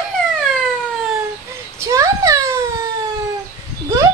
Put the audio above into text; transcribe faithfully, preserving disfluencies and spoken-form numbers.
Chana. Good.